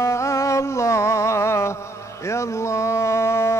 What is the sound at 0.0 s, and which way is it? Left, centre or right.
Music, left.